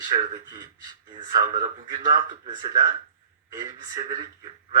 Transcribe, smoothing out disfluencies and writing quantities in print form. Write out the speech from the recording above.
Dışarıdaki insanlara bugün ne yaptık mesela? Elbiseleri.